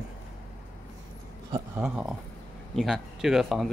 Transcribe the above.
很好。你看这个房子。